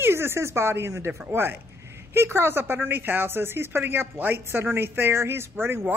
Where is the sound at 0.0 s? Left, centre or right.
Right.